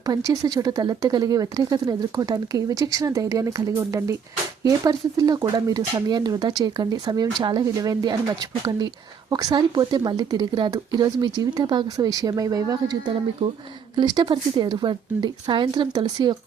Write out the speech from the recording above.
పనిచేసే చోట తలెత్తగలిగే వ్యతిరేకతను ఎదుర్కోవడానికి విచక్షణ ధైర్యాన్ని కలిగి ఉండండి. ఏ పరిస్థితుల్లో కూడా మీరు సమయాన్ని వృధా చేయకండి. సమయం చాలా విలువైంది అని మర్చిపోకండి. ఒకసారి పోతే మళ్ళీ తిరిగి రాదు. ఈరోజు మీ జీవిత భాగస్వామి విషయమై వైవాహిక జీవితంలో మీకు క్లిష్ట పరిస్థితి ఏర్పడుతుంది. సాయంత్రం తులసి.